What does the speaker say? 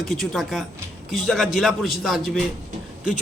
কিছু টাকা, কিছু টাকা জেলা পরিষদ আসবে, কিছু।